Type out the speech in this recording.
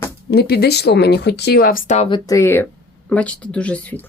Не підійшло мені, хотіла вставити, бачите, дуже світло.